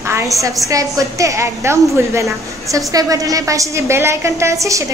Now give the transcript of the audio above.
আর subscribe করতে একদম ভুলবে না। সাবস্ক্রাইব বাটনের পাশে যে বেল আইকনটা আছে সেটা।